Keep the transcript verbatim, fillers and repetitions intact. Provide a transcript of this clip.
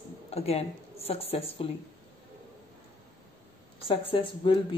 again successfully. Success will be.